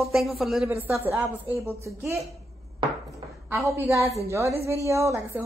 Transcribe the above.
Thankful for a little bit of stuff that I was able to get. I hope you guys enjoyed this video. Like I said,